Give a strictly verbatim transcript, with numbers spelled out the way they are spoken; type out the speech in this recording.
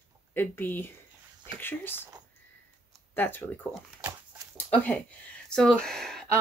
It'd be pictures. That's really cool. Okay, so.